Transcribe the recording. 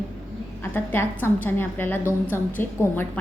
आता त्याच चमच्याने आपल्याला 2 चमचे कोमट पाणी.